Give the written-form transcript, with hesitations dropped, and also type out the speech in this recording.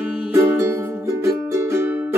(no speech)